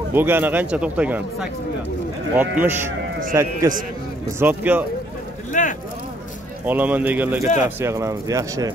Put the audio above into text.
Bo'lgani qancha to'xtagan? 68. Zotga olaman deganlarga tavsiya qilamiz. Yaxshi.